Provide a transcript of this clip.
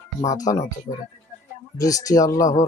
মাথা নত করে। বৃষ্টি আল্লাহর।